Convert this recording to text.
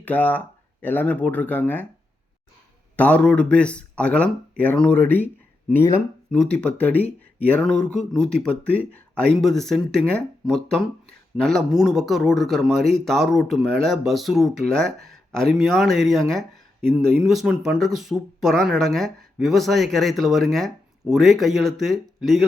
கா எல்லாமே போட்டிருக்காங்க. தார் ரோடு பேஸ் அகலம் 200 அடி, நீளம் 110 அடி, 200க்கு 110, 50 சென்ட்டுங்க மொத்தம். நல்லா மூணு பக்கம் ரோடு இருக்கிற மாதிரி தார் ரோட்டு மேலே பஸ் ரூட்டில் அருமையான ஏரியாங்க. இந்த இன்வெஸ்ட்மெண்ட் பண்ணுறதுக்கு சூப்பரான இடங்க. விவசாய கிரயத்தில் வருங்க. ஒரே கையெழுத்து லீகல்.